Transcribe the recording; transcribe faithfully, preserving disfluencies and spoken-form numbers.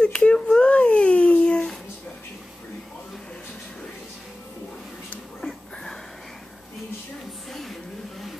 Good boy. The insurance.